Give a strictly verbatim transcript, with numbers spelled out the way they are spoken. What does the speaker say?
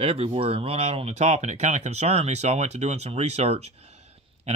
Everywhere and run out on the top, and it kind of concerned me, so I went to doing some research. And